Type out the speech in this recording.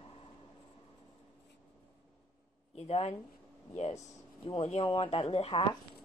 You done? Yes. You don't want that little half?